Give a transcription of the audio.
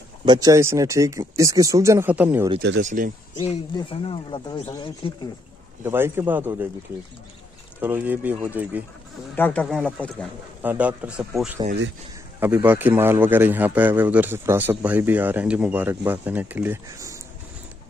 बच्चा इसने ठीक, इसकी सूजन खत्म नहीं हो रही चाचा सलीम। दवाई के बाद हो जाएगी ठीक। चलो ये भी हो जाएगी। डॉक्टर को पूछ। हाँ डॉक्टर से पूछते हैं जी। अभी बाकी माल वगैरह यहाँ पे है, उधर से फरासत भाई भी आ रहे हैं जी मुबारकबाद देने के लिए।